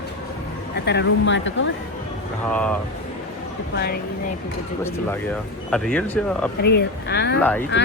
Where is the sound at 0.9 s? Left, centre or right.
Left.